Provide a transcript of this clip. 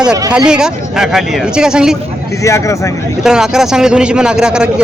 खाली आहे का? हा, खाली आहे. हिची काय सांगली? तिची 11 सांगितली. मित्रांनो, 11 सांगली. दोन्हीची पण 11 11.